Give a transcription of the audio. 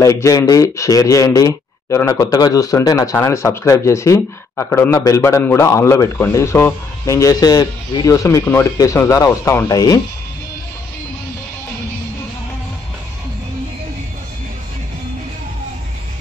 Like చేయండి, share చేయండి. ఎవరైనా కొత్తగా చూస్తుంటే నా ఛానల్ని సబ్స్క్రైబ్ చేసి అక్కడ ఉన్న బెల్ బటన్ కూడా ఆన్లో పెట్టుకోండి. సో నేను చేసే వీడియోస్ మీకు నోటిఫికేషన్స్ ద్వారా వస్తూ ఉంటాయి.